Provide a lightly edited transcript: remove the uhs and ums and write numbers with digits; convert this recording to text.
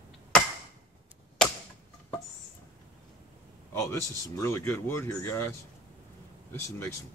Oh, this is some really good wood here, guys. This would make some